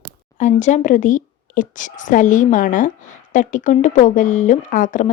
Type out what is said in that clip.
അഞ്ചാം പ്രതി H. സലീമാണ്. തട്ടിക്കൊണ്ടുപോകലിലും.